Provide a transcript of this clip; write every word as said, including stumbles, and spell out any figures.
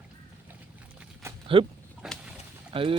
ฮึบ เออ